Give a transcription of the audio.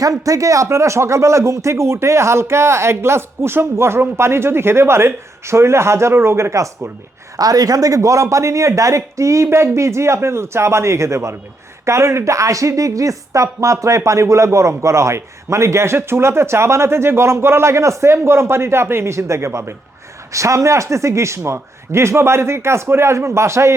এখান থেকে আপনারা সকালবেলা ঘুম থেকে উঠে হালকা এক গ্লাস কুসুম গরম পানি যদি খেতে পারেন, শরীরে হাজারো রোগের কাজ করবে। আর এখান থেকে গরম পানি নিয়ে ডাইরেক্ট টি ব্যাগ ভিজিয়ে আপনি চা বানিয়ে খেতে পারবেন, কারণ এটা 80 ডিগ্রি তাপমাত্রায় পানিগুলো গরম করা হয়। মানে গ্যাসের চুলাতে চা বানাতে যে গরম করা লাগে না, সেম গরম পানিটা আপনি এই মেশিন থেকে পাবেন। সামনে আসতেছে গ্রীষ্ম, গ্রীষ্ম বাইরে থেকে কাজ করে আসবেন, বাসায়।